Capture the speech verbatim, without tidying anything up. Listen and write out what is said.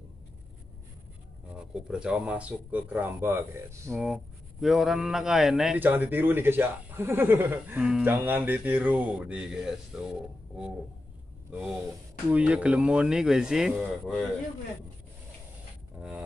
Nah, kobra Jawa masuk ke keramba, guys. Oh, kuwe ora enak kae nek. Ini jangan ditiru nih, guys ya. Hmm. Jangan ditiru nih, guys. Tuh, tuh, tuh. Kuwi gelem muni kowe sih. Weh, weh. Nah.